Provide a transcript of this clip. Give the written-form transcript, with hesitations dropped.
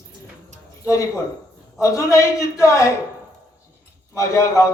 तरी पण अजूनही जिद्द आहे माझ्या गाव.